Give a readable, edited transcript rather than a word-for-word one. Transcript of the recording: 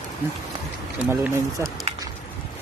Tumalo na yung isa.